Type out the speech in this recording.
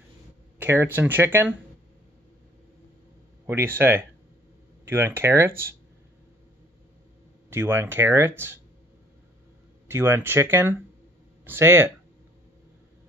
Carrots and chicken? What do you say? Do you want carrots? Do you want carrots? Do you want chicken? Say it.